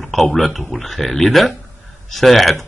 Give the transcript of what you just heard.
قولته الخالدة: ساعد.